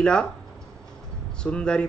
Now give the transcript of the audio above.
Sundari.